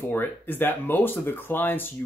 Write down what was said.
For it is that most of the clients you